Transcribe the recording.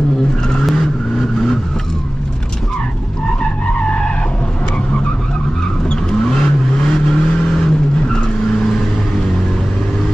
(no speech)